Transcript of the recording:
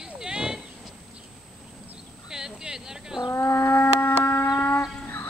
Houston. Okay, that's good. Let her go.